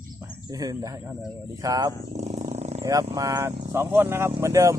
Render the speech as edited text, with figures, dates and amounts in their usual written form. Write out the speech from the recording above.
ได้ครับสวัสดีครับ นะครับมาสองคนนะครับเหมือนเดิม